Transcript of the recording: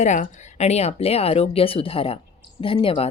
करा आणि आपले आरोग्य सुधारा. धन्यवाद.